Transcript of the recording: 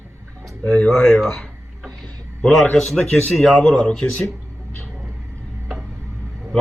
Eyvah eyvah. Bunun arkasında kesin yağmur var, o kesin.